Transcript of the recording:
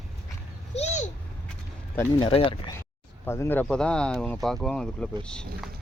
தண்ணி நிறையா இருக்குது. பதுங்குறப்ப தான் இவங்க பார்க்கவும் அதுக்குள்ளே போயிடுச்சு.